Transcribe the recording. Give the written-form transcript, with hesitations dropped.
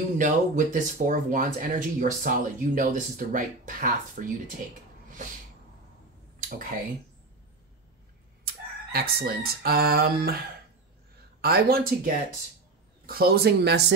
You know, with this Four of Wands energy, you're solid. You know this is the right path for you to take. Okay. Excellent. I want to get closing message.